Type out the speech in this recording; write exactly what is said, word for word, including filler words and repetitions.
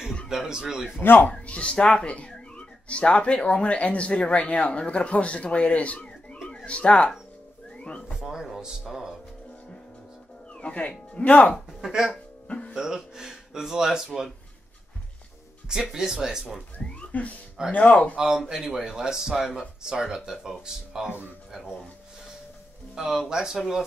That was really funny. No, just stop it. Stop it, or I'm gonna end this video right now, and we're gonna post it the way it is. Stop. Fine, I'll stop. Okay. No! This is the last one. Except for this last one. All right. No! Um, anyway, last time... Sorry about that, folks. Um, at home. Uh, last time we left